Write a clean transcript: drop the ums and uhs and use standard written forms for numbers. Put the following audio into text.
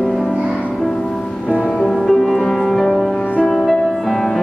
(no speech)